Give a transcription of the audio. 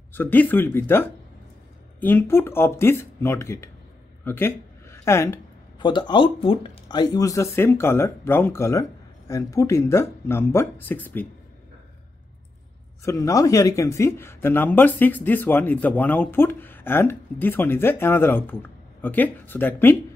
So this will be the input of this NOT gate. Okay, and for the output I use the same color, brown color, and put in the number 6 pin. So now here you can see the number 6, this one is the one output and this one is the another output. Okay, so that means